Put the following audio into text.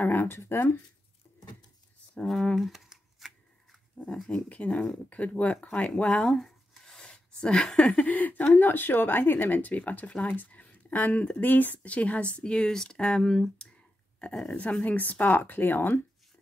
Out of them. So I think, you know, it could work quite well. So I'm not sure, but I think they're meant to be butterflies. And these she has used something sparkly on.